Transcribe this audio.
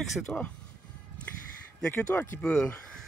C'est toi. Il n'y a que toi qui peux.